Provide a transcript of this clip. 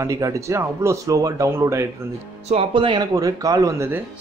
தாண்டி காட்டுச்சு. அவ்வளோ ஸ்லோவாக டவுன்லோட் ஆகிட்டு இருந்துச்சு. ஸோ அப்போ தான் எனக்கு ஒரு கால் வந்தது.